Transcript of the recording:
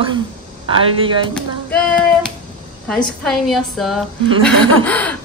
알리가 있나? 끝! 간식 타임이었어.